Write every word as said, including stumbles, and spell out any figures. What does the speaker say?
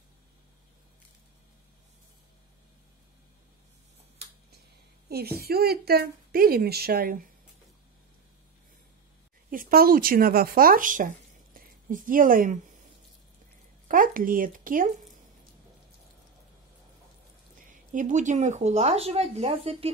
И все это перемешаю. Из полученного фарша сделаем котлетки и будем их улаживать для запекания.